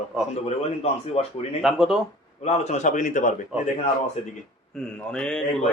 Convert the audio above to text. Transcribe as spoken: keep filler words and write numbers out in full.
সুন্দর করে। ওগুলো কিন্তু আনছি, ওয়াশ করি নাই। দাম কত? ওগুলো আলোচনা সাপেক্ষে নিতে পারবে। এই দেখেন, আরো আছে এদিকে। হুম, অনেকগুলো।